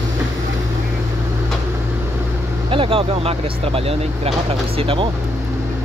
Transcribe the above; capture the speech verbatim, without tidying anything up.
É legal ver uma máquina dessa trabalhando, hein? Gravar pra você, tá bom?